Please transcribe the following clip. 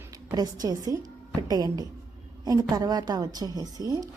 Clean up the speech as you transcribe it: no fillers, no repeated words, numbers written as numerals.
Press చేసి పెట్టేయండి. ఇంక తర్వాత వచ్చేసి.